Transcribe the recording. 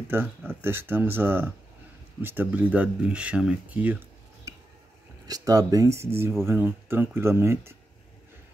Atestamos a estabilidade do enxame aqui, ó. Está bem, se desenvolvendo tranquilamente.